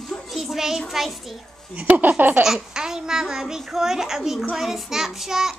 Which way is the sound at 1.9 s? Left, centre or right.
Right.